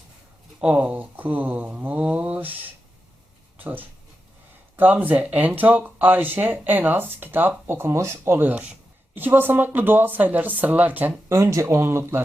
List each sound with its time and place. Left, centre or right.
0.6 s speech: centre
3.6 s speech: right
11.3 s speech: right